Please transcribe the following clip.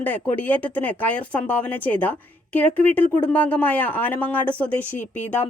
കൊടിയേറ്റത്തിന് കയർ സംഭാവന ചെയ്ത കിഴക്കുവീട്ടിൽ കുടുംബാംഗമായ ആനമങ്ങാട് സ്വദേശി.